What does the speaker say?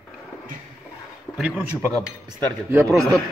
Прикручу, пока стартер. Я просто.